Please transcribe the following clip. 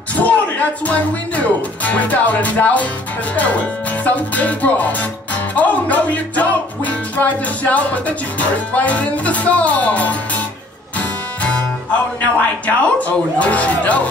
20! That's when we knew, without a doubt, that there was something wrong. Oh, no, you don't! We tried to shout, but then she burst right into song. Oh, no, I don't! Oh, no, she don't.